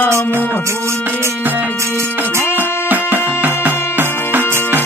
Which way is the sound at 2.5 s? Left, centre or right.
Right.